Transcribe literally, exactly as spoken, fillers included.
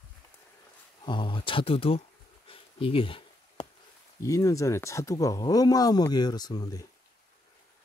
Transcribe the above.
아, 자두도 이게 이 년 전에 자두가 어마어마하게 열었었는데.